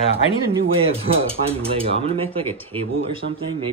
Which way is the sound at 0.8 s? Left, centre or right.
Right.